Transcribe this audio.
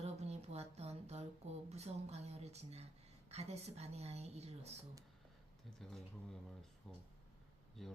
여러분이 보았던 넓고 무서운 광야를 지나 가데스 바네아에 이르렀소. 그때 내가 여러분에게 말했소. 이제.